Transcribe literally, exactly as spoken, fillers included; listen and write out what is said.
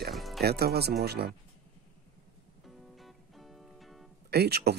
Это возможно. Age of.